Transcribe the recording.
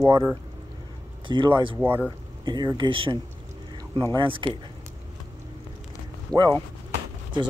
Water to utilize water in irrigation on the landscape. Well, there's